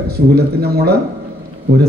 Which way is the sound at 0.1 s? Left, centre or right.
Right.